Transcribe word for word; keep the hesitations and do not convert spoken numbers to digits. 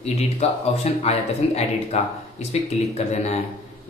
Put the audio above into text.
Edit का option आ जाता है फ्रेंड्स, एडिट का, इस पर क्लिक कर देना है।